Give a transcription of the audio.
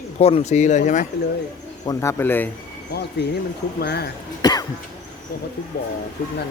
พ่นสีเลยใช่ไหม ไปเลย พ่นทับไปเลย เพราะสีนี่มันชุบมา พวกเขาชุบบ่อชุบนั่น